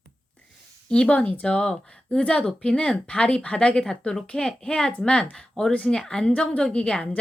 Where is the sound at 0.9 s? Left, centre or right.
Left.